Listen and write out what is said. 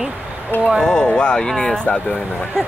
Or Oh wow, you need to stop doing that.